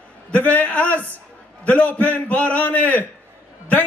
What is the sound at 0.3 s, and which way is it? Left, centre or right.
A man's voice, left.